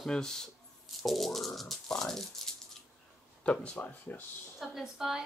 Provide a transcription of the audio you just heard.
Toughness 4, 5. Toughness 5, yes. Toughness 5.